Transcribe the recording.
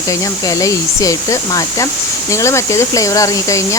കഴിഞ്ഞാൽ നമുക്ക് ഇല ഈസി ആയിട്ട് മാറ്റാം. നിങ്ങൾ മറ്റേത് ഫ്ലേവർ ഇറങ്ങിക്കഴിഞ്ഞാൽ.